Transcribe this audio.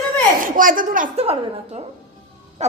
ও এত দূর আসতে পারবে না তো।